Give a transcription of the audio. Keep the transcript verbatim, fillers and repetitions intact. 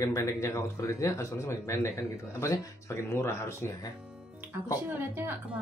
Pendek jangka waktu kreditnya, asuransi semakin pendek kan gitu. Apa sih, semakin murah harusnya ya. Kok- Aku sih ngeliatnya.